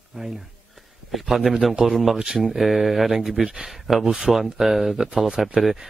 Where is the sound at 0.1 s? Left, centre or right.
Centre.